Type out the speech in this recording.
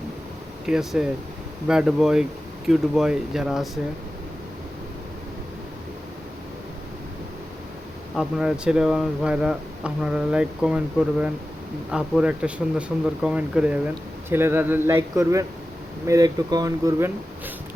ঠিক আছে, bad boy cute boy যারা আছে, আপনারা ছেলে মানুষ ভাইরা, আপনারা লাইক কমেন্ট করবেন, আপুর একটা সুন্দর সুন্দর কমেন্ট করে যাবেন। ছেলেরা লাইক করবেন, মেয়েরা একটু কমেন্ট করবেন।